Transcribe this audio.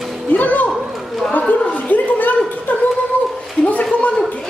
Míralo. Vacuno, si quiere comer a Luquita, no, no, no. Que no se coma a Luquita.